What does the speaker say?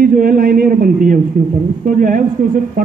जो है लाइनेर बनती है उसके ऊपर, उसको जो है उसको उसे।